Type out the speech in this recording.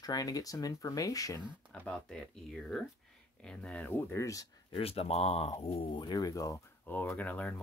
Trying to get some information about that ear. And then, oh, there's the maw. Oh, there we go. Oh, we're going to learn more.